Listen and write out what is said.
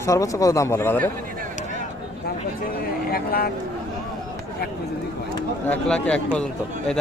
সর্বোচ্চ কত দাম বলে বাজারে? দাম করছে 1 লাখ 1 পর্যন্ত। 1 লাখ 1 পর্যন্ত। এই।